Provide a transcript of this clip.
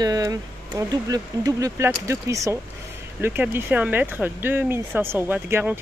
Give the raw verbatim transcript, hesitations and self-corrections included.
Euh, en double, une double plaque de cuisson. Le câble, il fait un mètre, deux mille cinq cents watts, garantie.